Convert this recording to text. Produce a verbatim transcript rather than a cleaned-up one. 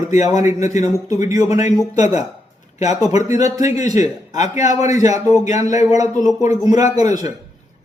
ભરતી આવવાની જ નથી ને અમુક તો વિડીયો બનાવીને મૂકતા હતા કે આ તો ભરતી રદ થઈ ગઈ છે, આ ક્યાં આવવાની છે, આ તો જ્ઞાન લાઈવ વાળા તો લોકોને ગુમરાહ કરે છે.